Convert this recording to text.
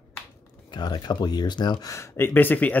God, a couple years now. Basically,